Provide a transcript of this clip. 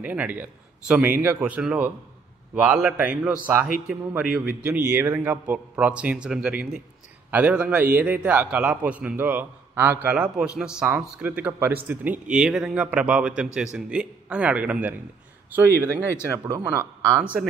అని అడిగారు. సో మెయిన్గా క్వశ్చన్లో వాళ్ళ టైంలో సాహిత్యము మరియు విద్యను ఏ విధంగా ప్రోత్సహించడం జరిగింది, అదేవిధంగా ఏదైతే ఆ కళాపోషణ ఉందో ఆ కళాపోషణ సాంస్కృతిక పరిస్థితిని ఏ విధంగా ప్రభావితం చేసింది అని అడగడం జరిగింది. సో ఈ విధంగా ఇచ్చినప్పుడు మనం ఆన్సర్ని